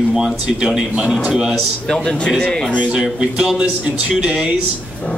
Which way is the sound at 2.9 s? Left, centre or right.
Centre.